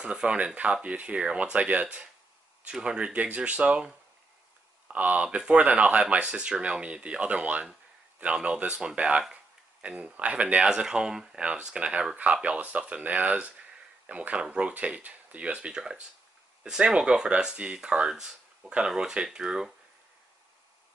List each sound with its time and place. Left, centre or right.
0.0 s speech: centre
15.7 s speech: centre